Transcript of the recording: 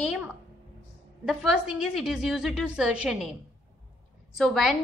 Name, the first thing is it is used to search a name. So when